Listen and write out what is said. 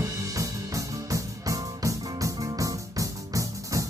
(no speech)